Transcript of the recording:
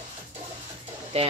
Damn.